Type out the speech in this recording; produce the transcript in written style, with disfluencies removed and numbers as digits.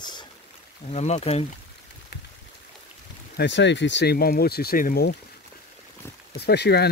And I'm not going... They say if you've seen one woods, you've seen them all. Especially around